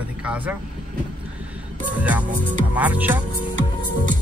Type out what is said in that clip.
Di casa, togliamo la marcia.